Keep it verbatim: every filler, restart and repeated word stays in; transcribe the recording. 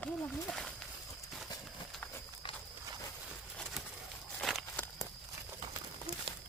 นี่หลังนี้